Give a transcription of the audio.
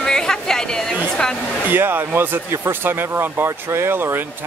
Very happy I did. It was fun. Yeah, and was it your first time ever on Barr Trail or in